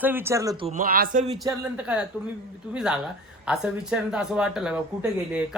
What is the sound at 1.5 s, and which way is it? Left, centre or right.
Speech, centre.